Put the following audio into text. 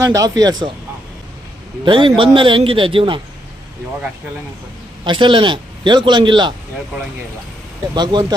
And half years driving ಬಂದಮೇಲೆ ಹೆಂಗಿದೆ ಜೀವನ? ಇವಾಗ ಅಷ್ಟರಲ್ಲೇನೆ ಸರ್. ಅಷ್ಟರಲ್ಲೇ ಹೇಳ್ಕೊಳಂಗಿಲ್ಲ. ಹೇಳ್ಕೊಳಂಗೆ ಇಲ್ಲ. ಭಗವಂತ.